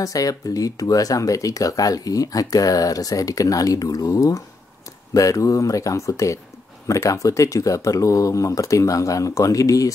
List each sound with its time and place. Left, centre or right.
0.0 s speech: left